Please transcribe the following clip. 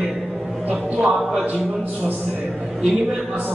तब तो आपका जीवन स्वस्थ है। इनमें।